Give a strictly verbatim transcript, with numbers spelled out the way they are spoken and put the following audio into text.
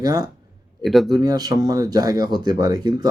এটা দুনিয়ার সম্মানের জায়গা হতে পারে, কিন্তু।